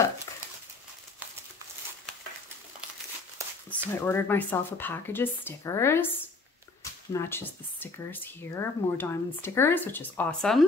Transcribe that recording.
So I ordered myself a package of stickers. Matches the stickers here, more diamond stickers, which is awesome.